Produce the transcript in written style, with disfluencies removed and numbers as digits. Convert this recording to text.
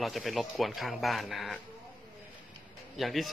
เราจะไปรบกวนข้างบ้านนะฮะ อย่างที่